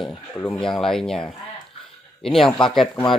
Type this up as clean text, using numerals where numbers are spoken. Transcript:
Belum yang lainnya. Ini yang paket kemarin.